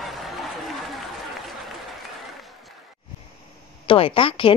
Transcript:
Tuổi tác khiến.